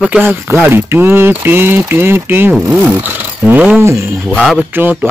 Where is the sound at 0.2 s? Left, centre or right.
Right.